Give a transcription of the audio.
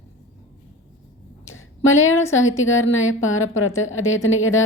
മലയാള സാഹിത്യകാരനായ പാറപ്പുറത്ത് അദ്ദേഹത്തിന്റെ യഥാർത്ഥ